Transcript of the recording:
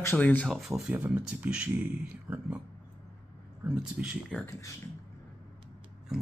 Actually is helpful if you have a Mitsubishi remote or Mitsubishi air conditioning. And